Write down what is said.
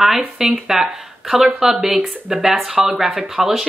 I think that Color Club makes the best holographic polishes.